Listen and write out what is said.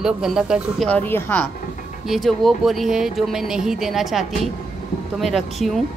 लोग गंदा कर चुके। और ये हाँ, ये जो वो बोरी है जो मैं नहीं देना चाहती तो मैं रखी हूँ।